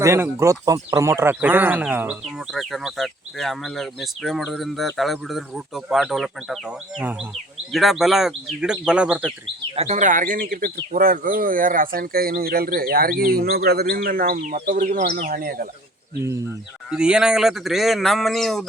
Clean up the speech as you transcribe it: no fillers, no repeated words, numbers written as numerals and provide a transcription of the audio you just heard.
ಇದೇನು growth pump promoter ಆಕೈತೆ? Motor convert ಆಗ್ತೈತ್ರಿ. ಆಮೇಲೆ ಸ್ಪ್ರೇ ಮಾಡೋದ್ರಿಂದ ತಳ ಬಿಡೋದ್ರಿಂದ ರೂಟ್ ಭಾಳ ಡೆವಲಪ್ಮೆಂಟ್ ಆಗ್ತಾವ. ಹಾಂ ಹಾಂ ಗಿಡ ಬಲ, ಗಿಡಕ್ಕೆ ಬಲ ಬರ್ತೈತ್ರಿ. ಯಾಕಂದ್ರೆ ಆರ್ಗ್ಯಾನಿಕ್ ಇರ್ತೈತ್ರಿ ಪೂರಾ ಅದು. ಯಾರು ರಾಸಾಯನಿಕ ಏನು ಇರಲ್ರಿ. ಯಾರಿಗಿ ಇನ್ನೊಬ್ರು ಅದರಿಂದ ನಾವು ಮತ್ತೊಬ್ರಿಗೂ ಏನೂ ಹಾನಿ ಆಗಲ್ಲ. ಇದು ಏನಾಗಲತ್ತೈತ್ರಿ, ನಮ್ಮ ಮನಿ.